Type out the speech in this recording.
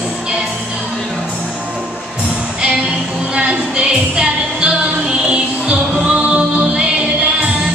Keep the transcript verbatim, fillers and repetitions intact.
En cunas de cartón y soledad.